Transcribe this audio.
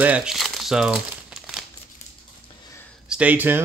Etched. So stay tuned.